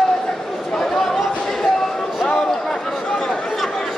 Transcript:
Права рука хорошо.